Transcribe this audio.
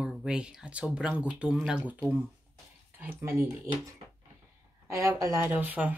Norway. At sobrang gutom na gutom. Kahit maliliit. I have a lot of